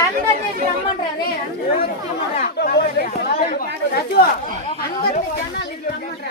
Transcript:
అందరినీ రమ్మనరా రే, అందరినీ జనాలు రమ్మనరా.